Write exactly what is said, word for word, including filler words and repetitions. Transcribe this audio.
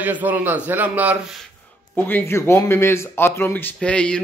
Sonundan selamlar. Bugünkü kombimiz Atromix P yirmi.